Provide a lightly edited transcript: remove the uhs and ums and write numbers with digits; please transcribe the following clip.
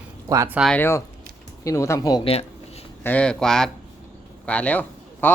กวาดทรายเร็ว ที่หนูทำหกเนี่ย เออ กวาด กวาดเร็ว